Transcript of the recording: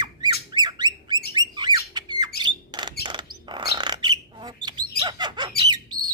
(no speech)